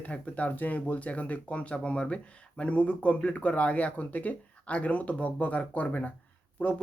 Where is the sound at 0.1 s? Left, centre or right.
Left.